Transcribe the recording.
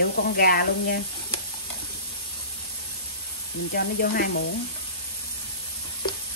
Con gà luôn nha. Mình cho nó vô 2 muỗng.